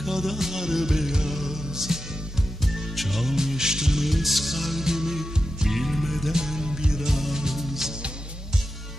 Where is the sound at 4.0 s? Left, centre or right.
Centre.